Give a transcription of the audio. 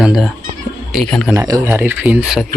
বন্ধুরা, এইখানকার না, ওই হাড়ির ফিন্স পাখি।